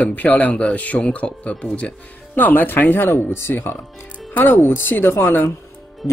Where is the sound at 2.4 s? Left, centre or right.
Left.